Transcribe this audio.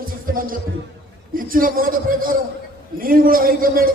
ఇస్తామని చెప్పి ఇచ్చిన మాట ప్రకారం నేను కూడా హైకమాండ్.